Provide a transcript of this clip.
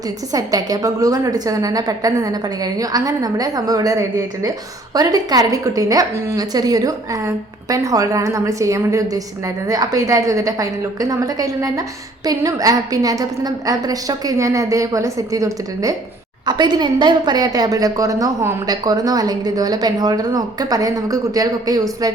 ഒട്ടിച്ച് സെറ്റാക്കി. അപ്പോൾ ഗ്ലൂ ഗൺ ഒട്ടിച്ചതുകൊണ്ട് തന്നെ പെട്ടെന്ന് തന്നെ പണി കഴിഞ്ഞു. അങ്ങനെ നമ്മുടെ സംഭവം ഇവിടെ റെഡി ആയിട്ടുണ്ട്. ഒരു കരടിക്കുട്ടീന്റെ ചെറിയൊരു പെൻ ഹോൾഡറാണ് നമ്മൾ ചെയ്യാൻ വേണ്ടി ഉദ്ദേശിച്ചിട്ടുണ്ടായിരുന്നത്. അപ്പോൾ ഇതായിരുന്നു ഇതിന്റെ ഫൈനൽ ലുക്ക്. നമ്മുടെ കയ്യിലുണ്ടായിരുന്ന പെന്നും പിന്നെ അതേപോലെ തന്നെ ബ്രഷൊക്കെ ഞാൻ അതേപോലെ സെറ്റ് ചെയ്ത് കൊടുത്തിട്ടുണ്ട്. അപ്പോൾ ഇതിനെന്താ ഇപ്പോൾ പറയുക, ടേബിൾ ഡെക്കോറെന്നോ ഹോം ഡെക്കോറെന്നോ അല്ലെങ്കിൽ ഇതുപോലെ പെൻ ഹോൾഡറെന്നോ ഒക്കെ പറയാം. നമുക്ക് കുട്ടികൾക്കൊക്കെ യൂസ്ഫുൾ.